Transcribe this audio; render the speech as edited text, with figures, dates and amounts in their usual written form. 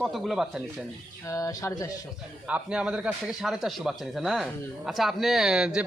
কতগুলো বাচ্চা নিছেন? 450। আপনি আমাদের কাছ থেকে 450 বাচ্চা নিছেন না? আচ্ছা, আপনি যে